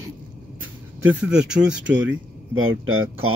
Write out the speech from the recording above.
This is a true story about a cop.